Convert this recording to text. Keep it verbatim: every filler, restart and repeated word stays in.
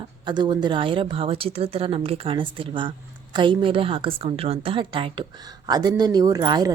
ಅದು ಒಂದು ರಾಯರ ಭಾವಚಿತ್ರ ಥರ ನಮಗೆ ಕಾಣಿಸ್ತಿಲ್ವಾ? ಕೈ ಮೇಲೆ ಹಾಕಿಸ್ಕೊಂಡಿರುವಂತಹ ಟ್ಯಾಟು. ಅದನ್ನು ನೀವು ರಾಯರ.